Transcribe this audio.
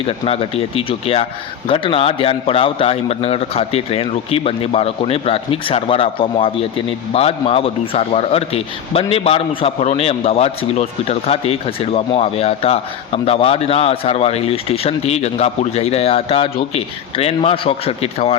ઘટના ઘટી હતી. જોકે આ ઘટના ધ્યાન પર આવતા હિંમતનગર ખાતે ટ્રેન રોકી બંને બાળકોને પ્રાથમિક સારવાર આપવામાં આવી હતી અને બાદમાં વધુ સારવાર અર્થે બંને બાળ મુસાફરોને અમદાવાદ સિવિલ હોસ્પિટલ ખાતે ખસેડવામાં આવ્યા હતા. અમદાવાદના અસારવા રેલવે સ્ટેશનથી ગંગાપુર જઈ રહ્યા હતા. જોકે ટ્રેનમાં શોર્ટ સર્કિટ થવાના